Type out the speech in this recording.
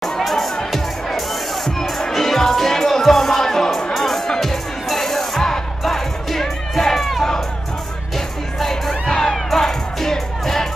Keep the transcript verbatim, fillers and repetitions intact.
Deion Sanders on my toe. Yes, these haters hot like tic-tac-toe. Yes, these haters hot like tic-tac.